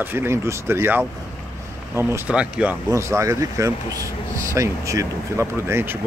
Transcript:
Vila Industrial. Vou mostrar aqui, ó, Gonzaga de Campos, sentido Vila Prudente.